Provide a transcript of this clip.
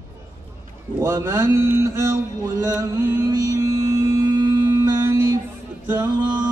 ومن أظلم ممن افترى.